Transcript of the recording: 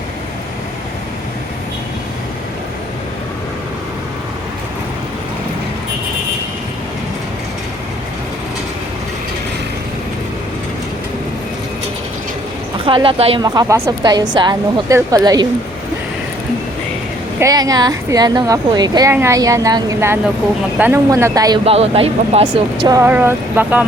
Akala tayo makapasok tayo sa ano, hotel pala yun. Kaya nga, tinanong ako eh. Kaya nga yan ang inaano ko. Magtanong muna tayo bago tayo papasok. Charot, baka.